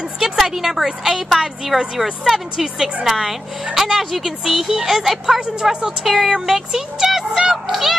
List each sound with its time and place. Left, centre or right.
0.2 s a woman's voice: centre